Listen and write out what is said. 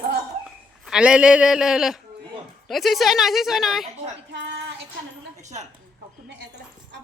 อ่ะเลยเลยเลยเลยเลยสวยๆหน่อยสวยๆหน่อย สวัสดีค่ะ action นะลูกนะ Action. ขอบคุณแม่แอนกันเลย